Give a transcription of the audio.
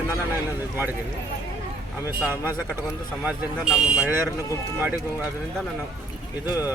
ನಾನು ಇದು ಮಾಡಿದ್ದೀನಿ. ಆಮೇಲೆ ಸಮಾಜ ಕಟ್ಕೊಂಡು ಸಮಾಜದಿಂದ ನಮ್ಮ ಮಹಿಳೆಯರನ್ನು ಗುಂಪು ಮಾಡಿ ಅದರಿಂದ ನಾನು ಇದು.